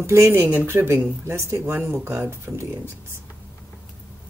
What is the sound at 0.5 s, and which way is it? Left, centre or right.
Speech, right.